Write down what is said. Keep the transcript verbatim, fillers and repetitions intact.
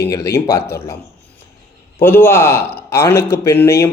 அப்படிங்கிறதையும் பார்த்துடலாம். பொதுவாக ஆணுக்கு பெண்ணையும்.